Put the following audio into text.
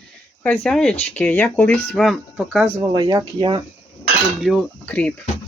Хазяєчки, я колись вам показувала, як я роблю кріп.